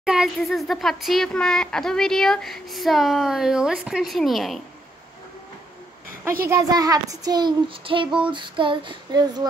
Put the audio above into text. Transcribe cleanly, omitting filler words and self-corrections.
Guys, this is the part 2 of my other video, so let's continue. Okay guys, I had to change tables because there's a